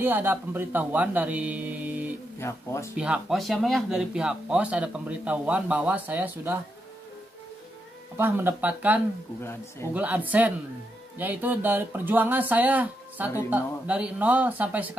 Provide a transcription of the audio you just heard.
Ada pemberitahuan dari pihak pos ya, Maya, dari pihak pos ada pemberitahuan bahwa saya sudah mendapatkan Google AdSense, yaitu dari perjuangan saya dari nol sampai sekarang.